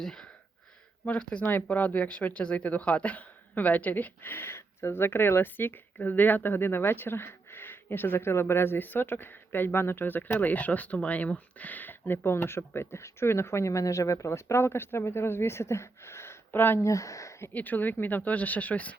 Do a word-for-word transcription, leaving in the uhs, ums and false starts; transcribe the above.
Може, хтось знає пораду, як швидше зайти до хати ввечері. Це закрила сік, якраз дев'ята година вечора. Я ще закрила березовий сочок, п'ять баночок закрила і шосту маємо. Неповну, щоб пити. Чую, на фоні в мене вже випралась пралка, що треба йти розвісити прання. І чоловік мій там теж ще щось.